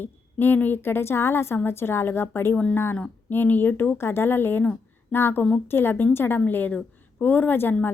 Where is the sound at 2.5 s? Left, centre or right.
Centre.